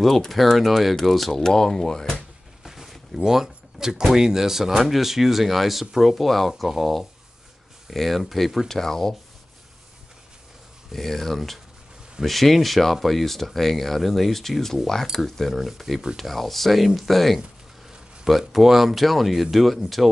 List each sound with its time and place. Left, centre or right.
0.0 s speech: centre
2.6 s a sound: centre
3.2 s speech: centre
10.9 s speech: centre
18.5 s speech: centre